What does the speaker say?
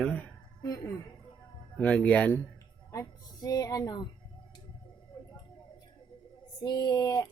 Lagyan. At si ano, si